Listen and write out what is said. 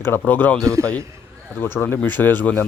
ఇక్కడ ప్రోగ్రాంలు జరుగుతాయి. అదిగో చూడండి, మీ సురేష్.